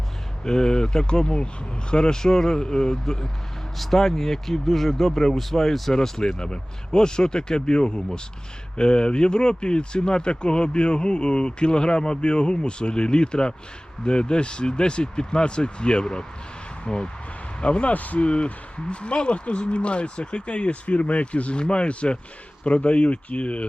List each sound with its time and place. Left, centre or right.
0.4 s speech: centre; by 18.2 s left
18.2 s speech: left